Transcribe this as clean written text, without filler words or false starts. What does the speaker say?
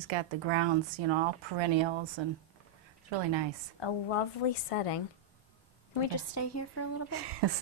Got the grounds, you know, all perennials, and it's really nice. A lovely setting. Can we just stay here for a little bit?